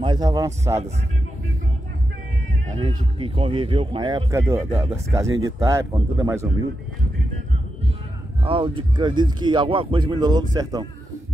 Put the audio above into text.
Mais avançadas. A gente que conviveu com a época das casinhas de taipa, quando tudo é mais humilde. Ah, eu acredito que alguma coisa melhorou no sertão.